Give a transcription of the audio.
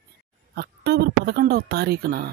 October 11వ తారీఖున.